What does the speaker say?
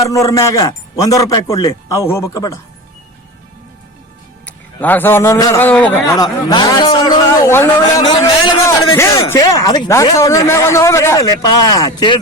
600 ಮ್ಯಾಗ 1 ರೂಪಾಯಿ ಕೊಡ್ಲಿ, ಅವಾಗ ಹೋಗ್ಬೇಕ ಬೇಡ? 4100 ಮ್ಯಾಗ ಹೋಗ್ಬೇಕು. 4100 ಅದಕ್ಕೆ 4100 ಮ್ಯಾಗ ಒಂದು ಹೋಗ್ಬೇಕ. ಕೇಳಲೆಪ್ಪ, ಕೇಳ.